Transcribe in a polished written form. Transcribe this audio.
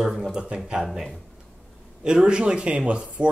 Of the ThinkPad name. It originally came with 4